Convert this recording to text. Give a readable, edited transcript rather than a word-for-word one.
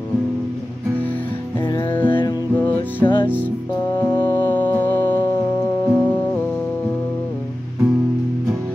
And I let 'em go just for.